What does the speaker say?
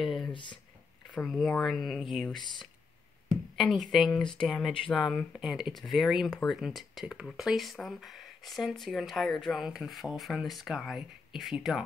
From worn use. Anything's damage them, and it's very important to replace them since your entire drone can fall from the sky if you don't.